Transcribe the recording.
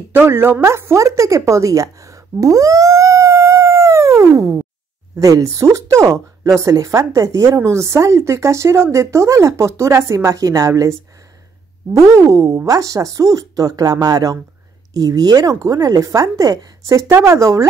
Gritó lo más fuerte que podía. ¡Bú! Del susto, los elefantes dieron un salto y cayeron de todas las posturas imaginables. ¡Bú! ¡Vaya susto!, exclamaron. Y vieron que un elefante se estaba doblando.